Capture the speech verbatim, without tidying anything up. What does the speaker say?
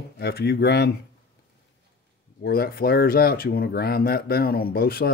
After you grind where that flares out, you want to grind that down on both sides.